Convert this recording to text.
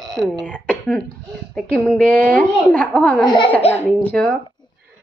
Dakemingde, da·o anga mi cha·na am·engjok.